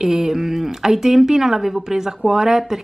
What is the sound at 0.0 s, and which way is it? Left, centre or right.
Speech, centre.